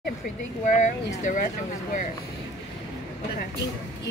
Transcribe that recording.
Can predict where which direction is where. Okay.